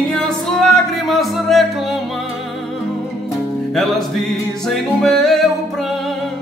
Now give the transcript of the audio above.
Minhas lágrimas reclamam, elas dizem no meu pranto.